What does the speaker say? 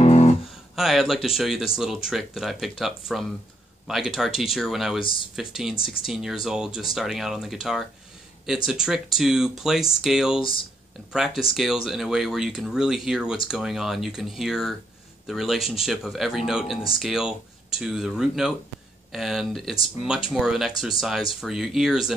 Hi, I'd like to show you this little trick that I picked up from my guitar teacher when I was 15, 16 years old, just starting out on the guitar. It's a trick to play scales and practice scales in a way where you can really hear what's going on. You can hear the relationship of every note in the scale to the root note, and it's much more of an exercise for your ears than